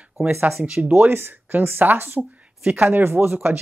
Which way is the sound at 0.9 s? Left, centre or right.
Right.